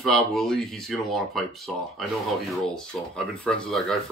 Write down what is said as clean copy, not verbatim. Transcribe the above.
Fab Willie, he's gonna want a pipe saw. I know how he rolls, so I've been friends with that guy for